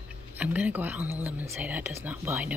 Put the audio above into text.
I'm going to go out on a limb and say that does not, well, I know.